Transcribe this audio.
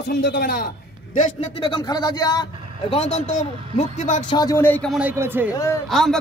পছন্দ করবে না। দেশ নেত্রী বেগম খালেদা জিয়া গণতন্ত্র মুক্তি পাক সারা জীবন এই কামনাই করেছে। আমরা।